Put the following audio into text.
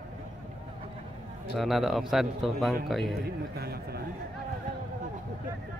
ᱟᱫᱚ ᱚᱱᱟ ᱫᱚ ᱚᱯᱷᱥᱟᱭᱤᱰ ᱫᱚ ᱵᱟᱝ ᱠᱚ ᱤᱭᱟᱹᱭᱟ᱾